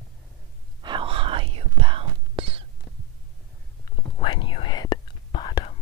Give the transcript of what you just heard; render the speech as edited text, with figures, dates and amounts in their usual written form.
How high you bounce when you hit bottom.